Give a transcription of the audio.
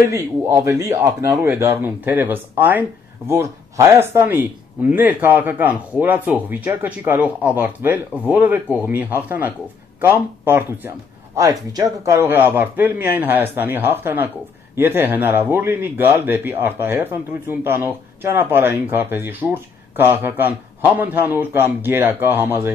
Ավելի ու ավելի ակնառու է դառնում թերևս այն, որ Հայաստանի ներքաղաքական խորացող վիճակը չի կարող ավարտվել որևէ կողմի հաղթանակով կամ պարտությամբ։ Այդ վիճակը կարող է ավարտվել միայն Հայաստանի հաղթանակով, եթե հնարավոր լինի գալ դեպի արտահերթ ընտրություն տանող ճանապարհային քարտեզի շուրջ քաղաքական համընդհանուր կամ գերակա համաձայնության։